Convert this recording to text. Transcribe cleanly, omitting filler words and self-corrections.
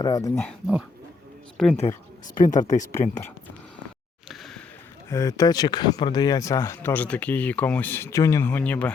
Всередині. Ну, спринтер, спринтер та й спринтер. Течик продається теж такий якомусь тюнінгу ніби.